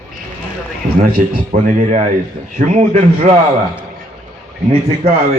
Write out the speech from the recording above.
Значить, поневіряється. Чому держава не цікавить?